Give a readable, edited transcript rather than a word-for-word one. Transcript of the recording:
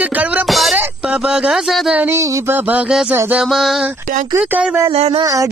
கழுவுறேன் பாரு. பபகசதனி பபகசதமா டேங்கு கைவலனா.